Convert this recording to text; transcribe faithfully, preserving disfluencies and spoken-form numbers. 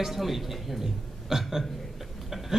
Guys tell me you can't hear me.